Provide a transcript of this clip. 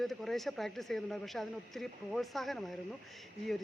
കുറേശ്ശെ പ്രാക്ടീസ് ചെയ്യുന്നുണ്ടായിരുന്നു. പക്ഷേ അതിനൊത്തിരി പ്രോത്സാഹനമായിരുന്നു ഈ ഒരു.